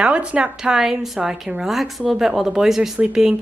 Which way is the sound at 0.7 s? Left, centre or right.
Centre.